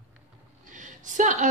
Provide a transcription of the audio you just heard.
Ça.